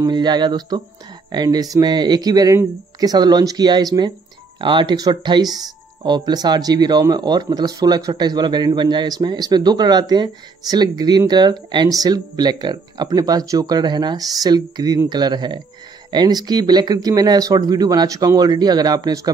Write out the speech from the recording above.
मिल जाएगा दोस्तों। एंड इसमें एक ही वेरिएंट के साथ लॉन्च किया है, इसमें 8/128 और plus 8 GB ROM है और मतलब 16/128 वाला वेरिएंट बन जाएगा इसमें। इसमें दो कलर आते हैं, silk green colour and silk black colour. अपने पास जो कलर है ना, silk green colour है। एंड इसकी ब्लैक कलर की मैंने शॉर्ट वीडियो बना चुका हूँ ऑलरेडी, अगर आपने उसका